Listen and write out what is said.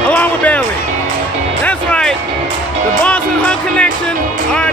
Along with Bailey. That's right. The Boss 'n' Hug Connection are